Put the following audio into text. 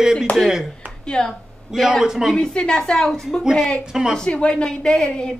Deadbeat daddy. Yeah. We always you be sitting outside with your book bag and shit waiting on your daddy. And